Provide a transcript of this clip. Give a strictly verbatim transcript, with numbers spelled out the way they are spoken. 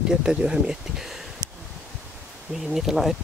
Tiedä, täytyy vähän miettiä, mihin niitä laittaa.